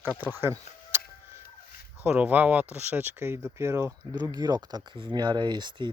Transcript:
Trochę chorowała troszeczkę i dopiero drugi rok tak w miarę jest jej.